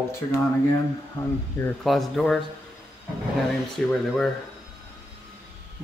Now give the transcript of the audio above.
Bolts are gone again on your closet doors. Can't even see where they were.